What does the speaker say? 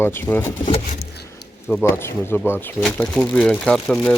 Zobaczmy. Zobaczmy, zobaczmy. Tak mówiłem, karton.